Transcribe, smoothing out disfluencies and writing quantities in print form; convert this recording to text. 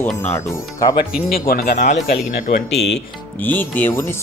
ఉన్నాడు. కాబట్టి ఇన్ని గుణగణాలు కలిగినటువంటి ఈ దేవుని.